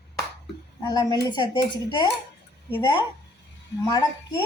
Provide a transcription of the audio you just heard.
நல்லா மெல்லிசாக தேய்ச்சிக்கிட்டு இதை மடக்கி.